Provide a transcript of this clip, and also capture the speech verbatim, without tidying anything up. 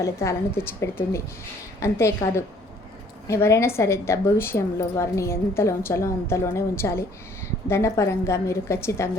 ఫలితాలను తెచ్చిపెడుతుంది. అంతేకాదు, ఎవరైనా సరే డబ్బు విషయంలో వారిని ఎంతలో ఉంచాలో అంతలోనే ఉంచాలి. ధనపరంగా మీరు ఖచ్చితంగా.